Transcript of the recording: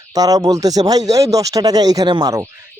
তারাও বলতেছে ভাই এই 10টা টাকা এখানে মারো।